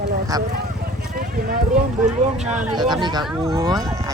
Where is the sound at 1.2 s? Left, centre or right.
Right.